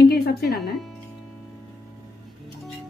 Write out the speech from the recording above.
के हिसाब से डालना है।